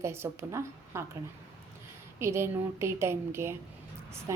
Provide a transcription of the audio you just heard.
ಸೊಪ್ಪನ್ನ ಹಾಕೋಣ. ಇದೇನು ಟೀ ಟೈಮ್ಗೆ.